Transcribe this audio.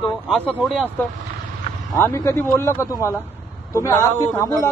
असं थोडी असतं. आम्ही कधी बोललो का तुम्हाला? तुम्ही आरती थांबू.